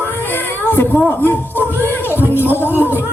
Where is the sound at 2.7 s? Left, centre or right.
Right.